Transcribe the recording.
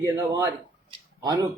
వారి.